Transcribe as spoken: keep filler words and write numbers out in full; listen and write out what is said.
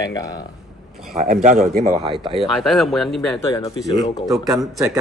㗎。鞋唔爭在影埋個鞋底啊！鞋底佢有冇印啲咩？都係印咗 Physio 咦 logo。都跟即係跟。